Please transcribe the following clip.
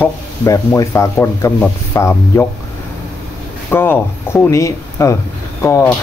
ชกแบบมวยสากลกำหนด 3 ยก ก็คู่นี้ ก็